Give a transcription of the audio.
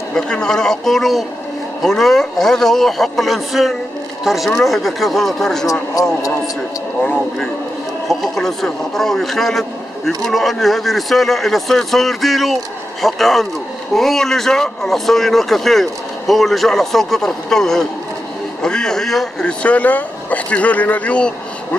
لكن أنا أقول هنا هذا هو حق الإنسان، ترجمناه إذا كان ترجمة en français en anglais، حقوق الإنسان. خطراوي خالد يقولوا أن هذه رسالة إلى السيد سوير ديلو، حقي عنده، وهو اللي جاء على حسابنا كثير، هو اللي جاء على حساب قطرة الدم. هذه هي رسالة احتفالنا اليوم.